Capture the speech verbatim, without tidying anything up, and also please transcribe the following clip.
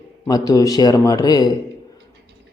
ಮತ್ತು ಶೇರ್ ಮಾಡಿರಿ.